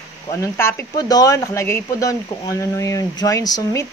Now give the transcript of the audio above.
Kung anong topic po doon, nakalagay po doon kung ano yung join Zoom meeting.